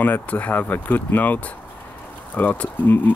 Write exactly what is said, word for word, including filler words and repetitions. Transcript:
Wanted to have a good note, a lot.